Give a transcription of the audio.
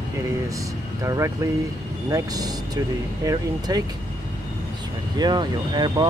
It is directly next to the air intake. It's right here, your air bar.